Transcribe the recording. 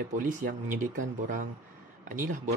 Polis yang menyediakan borang inilah.